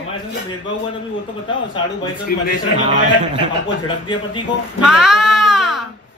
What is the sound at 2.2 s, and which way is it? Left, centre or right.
Speech, left.